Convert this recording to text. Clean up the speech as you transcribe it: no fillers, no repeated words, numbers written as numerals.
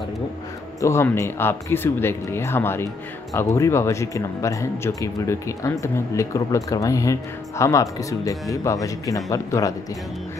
रहे हो तो हमने आपकी सुविधा के लिए हमारी अघोरी बाबा जी के नंबर हैं जो कि वीडियो के अंत में लिखकर उपलब्ध करवाए हैं। हम आपकी सुविधा के लिए बाबा जी के नंबर दोहरा देते हैं।